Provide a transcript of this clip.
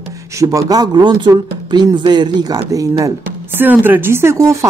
Și băga glonțul prin veriga de inel. Se îndrăgise cu o fată.